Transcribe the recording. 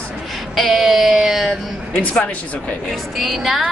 In Spanish is okay. Cristina.